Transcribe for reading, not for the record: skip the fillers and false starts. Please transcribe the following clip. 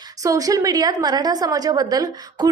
Social मीडियात मराठा समाजाबद्दल.